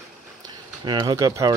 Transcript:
I'm going to hook up power.